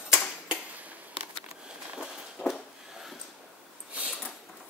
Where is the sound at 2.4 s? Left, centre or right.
Left.